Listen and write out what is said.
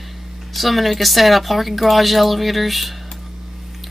So I'm going to make a set of parking garage elevators.